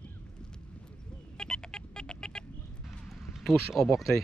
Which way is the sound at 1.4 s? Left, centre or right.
Centre.